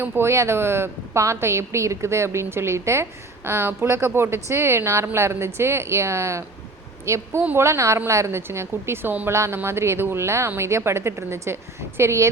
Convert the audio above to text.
போய் அதை பார்த்தோம் எப்படி இருக்குது அப்படின்னு சொல்லிட்டு. புழக்க போட்டுச்சு, நார்மலாக இருந்துச்சு. எப்பவும் போல் நார்மலாக இருந்துச்சுங்க. குட்டி சோம்பலாக அந்த மாதிரி எதுவும் இல்லை, அமைதியாக படுத்துட்டு இருந்துச்சு. சரி.